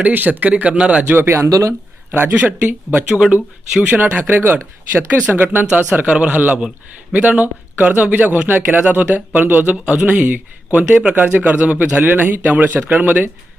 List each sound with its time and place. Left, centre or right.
0.0 s speech: right
1.0 s speech: right
1.5 s speech: right
2.1 s speech: right
3.8 s speech: right
5.2 s speech: right